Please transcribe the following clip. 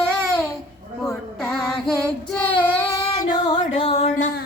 ಪುಟ್ಟ ಹೆಜ್ಜೆ ನೋಡೋಣ.